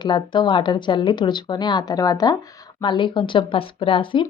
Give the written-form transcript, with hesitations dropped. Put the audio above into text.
క్లాత్తో వాటర్ చల్లి తుడుచుకొని ఆ తర్వాత మళ్ళీ కొంచెం పసుపు రాసి.